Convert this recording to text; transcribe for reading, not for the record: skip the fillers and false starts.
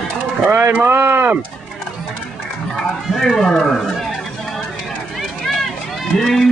All right, Mom. Taylor. James.